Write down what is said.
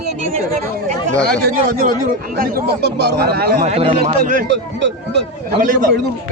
500 500 500 550 600 50 50 700.